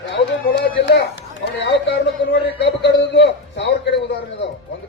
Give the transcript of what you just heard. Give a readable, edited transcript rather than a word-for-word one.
ಯಾವುದು ಮುಲಾಜಿಲ್ಲ. ಅವ್ನು ಯಾವ ಕಾರಣಕ್ಕೂ ನೋಡ್ರಿ, ಕಬ್ಬು ಕಡ್ದದ್ದು ಸಾವಿರ ಕಡೆ ಉದಾಹರಣೆ ಅದಾವ. ಒಂದು.